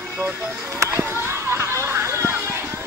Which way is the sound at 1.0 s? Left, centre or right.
Right.